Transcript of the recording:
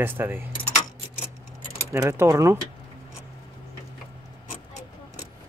Esta de retorno.